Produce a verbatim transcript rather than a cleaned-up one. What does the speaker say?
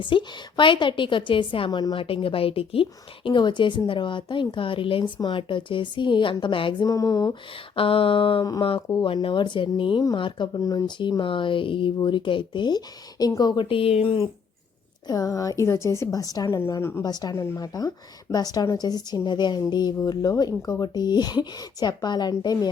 Five థర్టీకి వచ్చేసామన్నమాట ఇంకా బయటికి. ఇంకా వచ్చేసిన తర్వాత ఇంకా రిలయన్స్ మార్ట్ వచ్చేసి అంత మ్యాక్సిమము మాకు one hour journey Markapuram నుంచి మా ఈ ఊరికి అయితే. ఇంకొకటి ఇది వచ్చేసి బస్ స్టాండ్ అన్నమా బస్ స్టాండ్ అనమాట. బస్ స్టాండ్ వచ్చేసి చిన్నదే అండి ఈ ఊర్లో. ఇంకొకటి చెప్పాలంటే మీ.